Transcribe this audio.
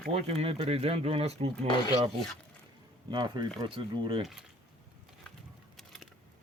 Потім ми перейдемо до наступного етапу нашої процедури.